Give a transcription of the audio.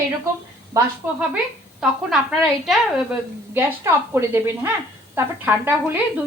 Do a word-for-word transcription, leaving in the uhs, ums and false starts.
এরকম বাষ্প হবে তখন আপনারা এটা গ্যাসটা অফ করে দেবেন। হ্যাঁ, তারপর ঠান্ডা হলে দুই।